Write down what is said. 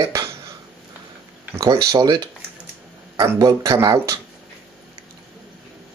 And quite solid and won't come out.